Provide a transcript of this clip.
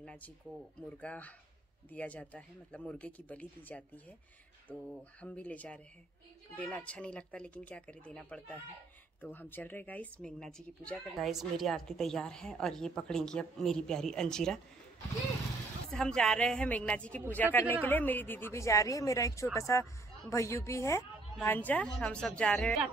मेघना जी को मुर्गा दिया जाता है, मतलब मुर्गे की बलि दी जाती है, तो हम भी ले जा रहे हैं। देना अच्छा नहीं लगता लेकिन क्या करें, देना पड़ता है। तो हम चल रहे गाइस मेघना जी की पूजा करने। गाइस मेरी आरती तैयार है और ये पकड़ेंगी अब मेरी प्यारी अंजीरा। हम जा रहे हैं मेघना जी की पूजा करने के लिए। मेरी दीदी भी जा रही है, मेरा एक छोटा सा भैयू भी है, भांजा। हम सब जा रहे हैं।